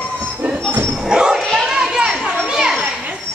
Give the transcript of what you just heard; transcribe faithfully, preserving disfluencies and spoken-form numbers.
Hela vägen! Kom igen!